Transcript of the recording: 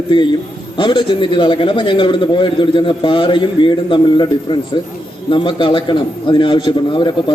എത്തുകയും അവിടെ ചെന്നിട്ട് ഇത് അളക്കണം. അപ്പം ഞങ്ങൾ ഇവിടുന്ന് പോയെടുത്തോണ്ട് ചെന്ന പാറയും വീടും തമ്മിലുള്ള ഡിഫറൻസ് നമുക്ക് അളക്കണം, അതിനാവശ്യപ്പെടണം. അവരപ്പോൾ.